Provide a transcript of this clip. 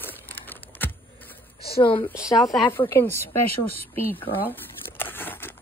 Some South African Special Speed Crawl.